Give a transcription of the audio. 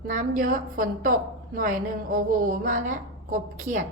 น้ำเยอะฝนตกหน่อยหนึ่งโอ้โหมาแล้วกบเขียด